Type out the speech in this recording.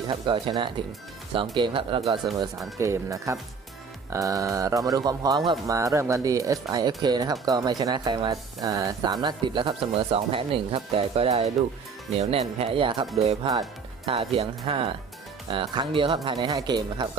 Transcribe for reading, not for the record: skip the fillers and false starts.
ครับก็ชนะถึง 2 เกมครับแล้วก็เสมอ 3 เกมนะครับ เรามาดูความพร้อมครับมาเริ่มกันที่ SIFK นะครับก็ไม่ชนะใครมา3นัดติดแล้วครับเสมอ 2 แพ้ 1 ครับแต่ก็ได้ลูกเหนียวแน่นแพ้ยากครับโดยพลาดท่าเพียง 5 ครั้งเดียวครับภายใน 5 เกมนะครับ